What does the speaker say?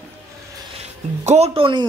Go Tony.